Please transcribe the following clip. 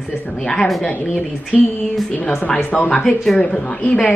Consistently. I haven't done any of these teas, even though somebody stole my picture and put it on eBay.